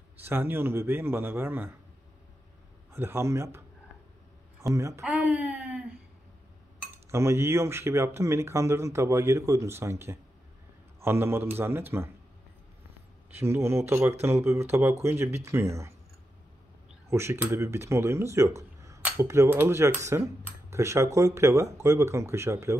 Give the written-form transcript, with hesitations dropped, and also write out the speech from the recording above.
Sen ye onu bebeğim, bana verme. Hadi ham yap. Ham yap. Ama yiyormuş gibi yaptın, beni kandırdın, tabağa geri koydun sanki. Anlamadım zannetme. Şimdi onu o tabaktan alıp öbür tabağa koyunca bitmiyor. O şekilde bir bitme olayımız yok. O pilavı alacaksın. Kaşığa koy pilava. Koy bakalım kaşığa pilavı.